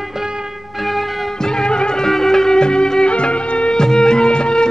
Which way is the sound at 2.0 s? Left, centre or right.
Centre.